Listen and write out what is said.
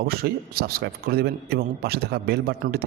অবশ্যই সাবস্ক্রাইব করে দেবেন এবং পাশে থাকা বেল বাটনটিতে।